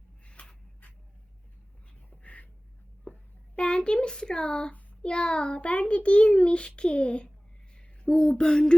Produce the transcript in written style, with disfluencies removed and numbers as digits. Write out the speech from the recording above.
Bende mi sıra? Ya bende değilmiş ki. Yo, bende.